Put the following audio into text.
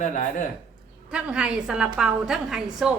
หลายๆเด้อ ทั้งให้ซาลาเปาทั้งให้โซ่